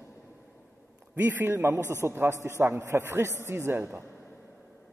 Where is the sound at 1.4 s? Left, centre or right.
Right.